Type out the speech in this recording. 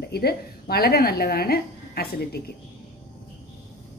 ഇത് വളരെ നല്ലതാണ് അസിഡിറ്റിക്ക്.